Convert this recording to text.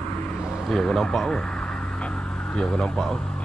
Tu yang kau nampak tu. Ha? Tu yang kau nampak tu.